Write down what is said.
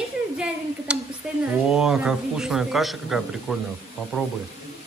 Дяденька там постоянно. О, как вкусная каша какая прикольная. Попробуй.